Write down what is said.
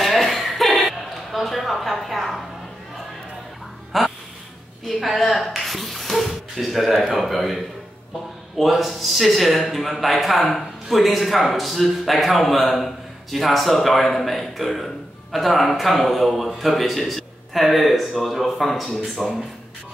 龙轩好飘飘。啊！毕业快乐！谢谢大家来看我表演。我谢谢你们来看，不一定是看我，就是来看我们吉他社表演的每一个人。那当然看我的，我特别谢谢。太累的时候就放轻松。